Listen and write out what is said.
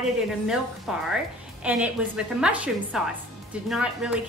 It in a milk bar, and it was with a mushroom sauce. Did not really